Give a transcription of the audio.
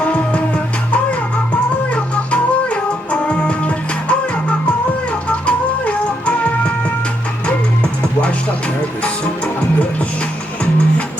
Why should I be nervous? I'm good.